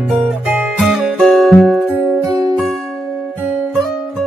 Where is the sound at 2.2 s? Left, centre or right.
Right.